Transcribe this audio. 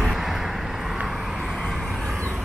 (no speech)